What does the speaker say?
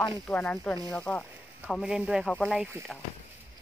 อ้อนตัวนั้นตัวนี้แล้วก็เขาไม่เล่นด้วยเขาก็ไล่ขวิดเอา